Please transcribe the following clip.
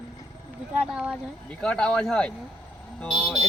বিকট আওয়াজ হয়। বিকট আওয়াজ হয়। তো।